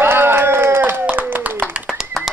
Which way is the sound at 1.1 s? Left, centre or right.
Right.